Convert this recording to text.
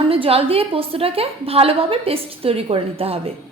জল দিয়ে পোস্তটাকে ভালোভাবে পেস্ট তৈরি করে নিতে হবে।